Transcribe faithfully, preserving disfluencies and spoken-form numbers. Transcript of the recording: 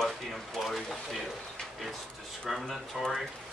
What the employees feel. It's discriminatory.